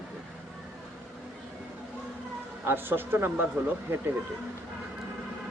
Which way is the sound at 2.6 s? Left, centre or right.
Right.